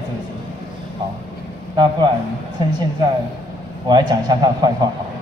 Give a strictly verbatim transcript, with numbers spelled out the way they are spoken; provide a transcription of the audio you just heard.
是不是？好，那不然趁现在我来讲一下他的坏话好了。